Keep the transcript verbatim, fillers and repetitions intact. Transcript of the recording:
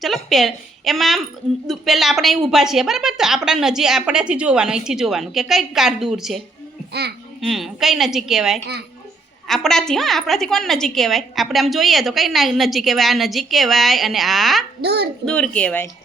ચલો, પે એમાં આમ દુ- પહેલા આપણે અહીં ઊભા છીએ, બરાબર? તો આપણા નજીક, આપણેથી જોવાનું, અહીંથી જોવાનું કે કઈ કાર દૂર છે. હમ કઈ નજીક કહેવાય આપણાથી? હા, આપણાથી કોણ નજીક કહેવાય? આપણે આમ જોઈએ તો કઈ ના- નજીક કહેવાય? આ નજીક કહેવાય અને આ દૂર. દૂર કહેવાય.